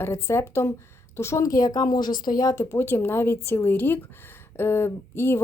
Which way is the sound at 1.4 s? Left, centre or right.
Left.